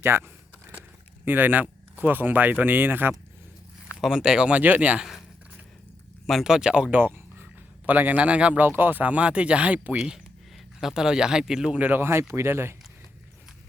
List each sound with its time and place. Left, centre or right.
0.0 s speech: right
4.0 s speech: centre
6.2 s speech: centre
6.9 s a sound: right
7.9 s speech: right
8.6 s speech: right
10.8 s speech: centre
11.8 s speech: right